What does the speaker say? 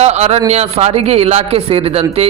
ಅರಣ್ಯ, ಸಾರಿಗೆ ಇಲಾಖೆ ಸೇರಿದಂತೆ.